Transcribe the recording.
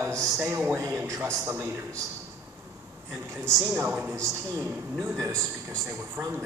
Stay away and trust the leaders. And Cancino and his team knew this because they were from